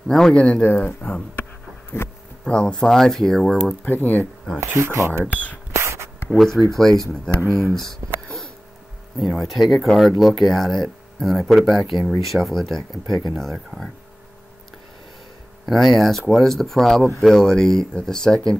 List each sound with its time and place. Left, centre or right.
0.1 s speech: centre
0.6 s speech: left
1.9 s speech: left
2.4 s speech: centre
3.8 s speech: left
4.7 s speech: right
5.3 s speech: left
5.7 s spray: right
6.2 s speech: centre
15.6 s speech: centre